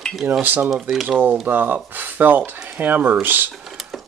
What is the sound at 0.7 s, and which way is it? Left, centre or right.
Speech, centre.